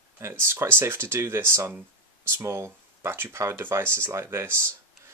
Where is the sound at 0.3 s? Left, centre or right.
Right.